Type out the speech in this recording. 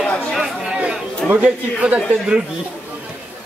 Mogę ci podać ten drugi.